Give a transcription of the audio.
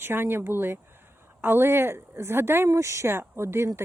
Були. Але згадаймо ще один.